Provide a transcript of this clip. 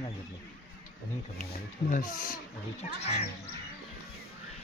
बस।